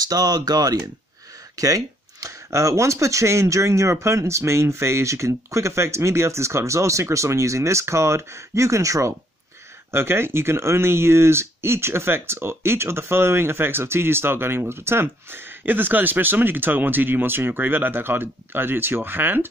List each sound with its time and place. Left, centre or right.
0.1 s speech: right